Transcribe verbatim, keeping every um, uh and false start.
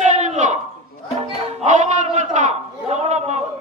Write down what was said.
నిన్ను అవమానపడతాం. ఎవడో.